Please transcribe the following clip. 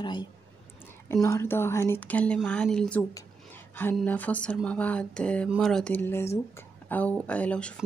النهاردة هنتكلم عن الزوج، هنفسر مع بعض مرض الزوج أو لو شفنا.